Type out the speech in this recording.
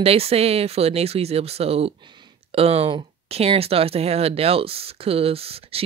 They said for next week's episode, Karen starts to have her doubts because she